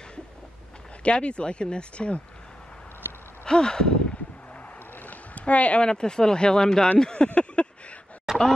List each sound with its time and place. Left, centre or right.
1.0 s speech: left
3.4 s speech: left
5.0 s a sound: left
5.4 s speech: left
5.8 s speech: left
7.6 s a sound: left
8.3 s chicken: centre